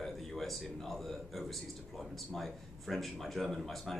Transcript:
The US in other overseas deployments. My French and my German and my Spanish.